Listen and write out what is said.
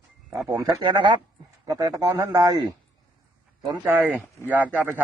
ครับผมชัดเจนนะครับ เกษตรกรท่านใด สนใจอยากจะไปใช้